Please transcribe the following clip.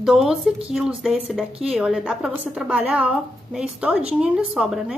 12 quilos desse daqui, olha, dá pra você trabalhar, ó, mês todinho ainda sobra, né?